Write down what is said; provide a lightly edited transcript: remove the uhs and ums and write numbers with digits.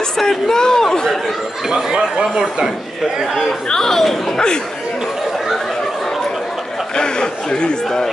Said no. One more time. No. Dude, he's not.